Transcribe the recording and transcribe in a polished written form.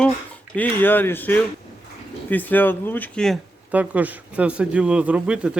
І я вирішив після отлучки також це все діло зробити.